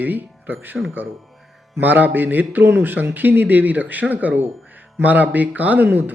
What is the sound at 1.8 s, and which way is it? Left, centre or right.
Speech, right.